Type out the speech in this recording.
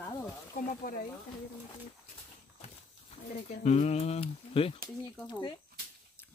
Como por ahí. Sí. Sí.